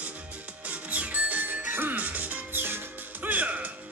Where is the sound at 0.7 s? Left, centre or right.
Right.